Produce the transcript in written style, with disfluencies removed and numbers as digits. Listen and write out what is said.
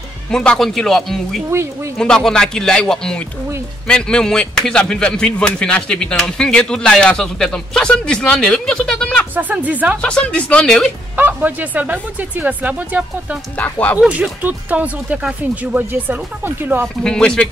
Moun pa konn kilè w ap mouri. Wi, wi. Moun pa konn a ki laj w ap mouri tou. Wi. Men mwen, kisa m fin fè? M fin vann, m fin achte pitan. M gen tout laj la sou tèt mwen. 70 lanne, wi, m gen sou tèt mwen la. 70 an? 70 lanne, wi. Oh, Bondye sèl, bay Bondye ti rès la, Bondye ap kontan. M dakò avè w. Ou jwi tout tan ou te ka fin jwi, Bondye sèl. Ou pa konn kilè w ap mouri. M respekte.